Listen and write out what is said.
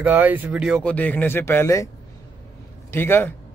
इस वीडियो को देखने से पहले, ठीक है।